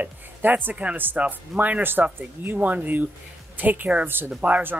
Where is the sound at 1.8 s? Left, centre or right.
Right.